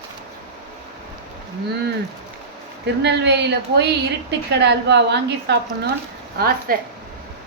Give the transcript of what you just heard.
திருநெல்வேலியில் போய் இருட்டுக்கடை அல்வா வாங்கி சாப்பிட்ணுன்னு ஆசை.